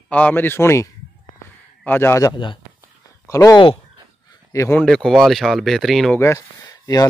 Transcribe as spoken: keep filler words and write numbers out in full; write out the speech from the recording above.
आ मेरी सोहनी, आ जा आ जा आ जा, खलो। ये हुन देखो वाल शाल बेहतरीन हो गए। ये।